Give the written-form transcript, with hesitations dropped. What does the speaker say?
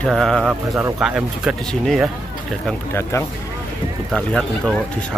Ada pasar UKM juga di sini ya, pedagang-pedagang. Kita lihat untuk di